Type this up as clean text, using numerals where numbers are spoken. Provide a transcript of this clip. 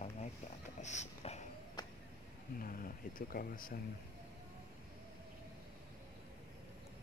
Naik ke atas. Nah, itu kawasan.